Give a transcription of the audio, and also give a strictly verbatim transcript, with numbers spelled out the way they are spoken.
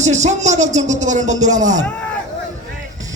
সম্মান অর্জন করতে পারবেন বন্ধুরা আমার।